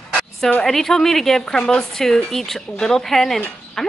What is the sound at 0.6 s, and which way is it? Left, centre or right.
A woman's voice, centre.